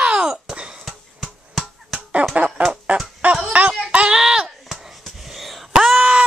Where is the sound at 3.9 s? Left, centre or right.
Right.